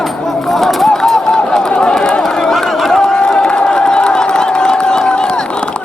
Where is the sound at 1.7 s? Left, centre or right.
Left.